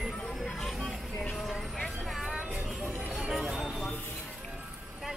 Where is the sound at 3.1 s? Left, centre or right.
Centre.